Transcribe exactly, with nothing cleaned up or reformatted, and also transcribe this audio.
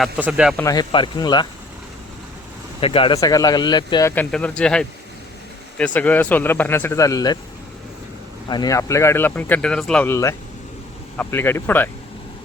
आत्ता सध्या आपण आहे पार्किंगला. ह्या गाड्या सगळ्या लागलेल्या आहेत, त्या कंटेनर जे आहेत ते सगळं सोलर भरण्यासाठी आलेले आहेत आणि आपल्या गाडीला आपण कंटेनरच लावलेला आहे. आपली गाडी पुढं आहे.